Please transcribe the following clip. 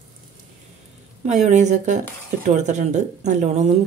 മയോണൈസൊക്കെ ഇട്ട് കൊടുത്തിട്ടുണ്ട്. നല്ലോണം ഒന്ന്.